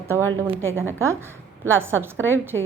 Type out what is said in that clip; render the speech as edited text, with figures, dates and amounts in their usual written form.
కొత్త వాళ్ళు ఉంటే కనుక ప్లస్ సబ్స్క్రైబ్ చేయండి.